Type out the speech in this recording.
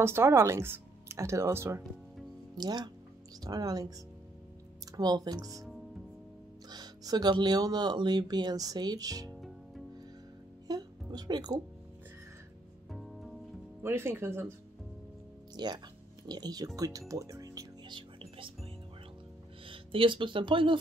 Star Darlings at the dollar store. Yeah, Star Darlings. Of all things. So I got Leona, Libby, and Sage. Yeah, it was pretty cool. What do you think, Vincent? Yeah, he's a good boy, aren't you? Yes, you are the best boy in the world. They just booked an appointment.